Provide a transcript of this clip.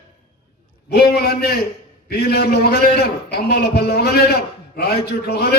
భూములన్నీ పీలేరులో ఒక లీడర్, తంబోలపల్లి ఒక లీడర్, రాయచోట్ల ఒక.